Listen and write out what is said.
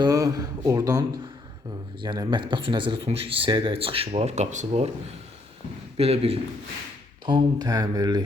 Oradan yəni mətbəx üçün nəzərdə tutulmuş hissəyə də çıxışı var, qapısı var. Belə bir tam təmirli.